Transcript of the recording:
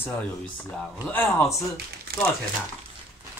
吃到鱿鱼丝啊，我说哎呀好吃，多少钱啊？